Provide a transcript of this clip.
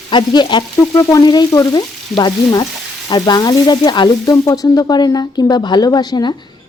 আজকে এক টুকরো পনিরেই করবে বাজি মাছ। আর বাঙালিরা যে আলুর দম পছন্দ করে না কিংবা ভালোবাসে না,